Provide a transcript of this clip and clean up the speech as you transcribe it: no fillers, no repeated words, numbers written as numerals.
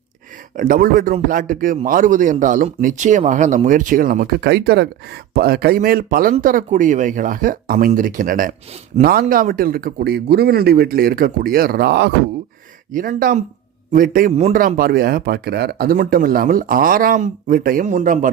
Double bedroom ஃப்ளாட்டுக்கு மாறுவது என்றாலும் நிச்சயமாக அந்த முயற்சிகள் நமக்கு கைமேல் பலன் தரக்கூடியவைகளாக அமைந்திருக்கின்றன. நான்காம் வீட்டில் இருக்கக்கூடிய குருவினுடைய வீட்டில் இருக்கக்கூடிய ராகு இரண்டாம் வீட்டை மூன்றாம் பார்வையாக பார்க்கிறார். அது மட்டும் இல்லாமல் ஆறாம் வீட்டையும் மூன்றாம் பார்வை.